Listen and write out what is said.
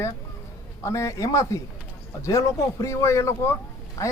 અને એમાંથી જે લોકો ફ્રી હોય એ લોકો.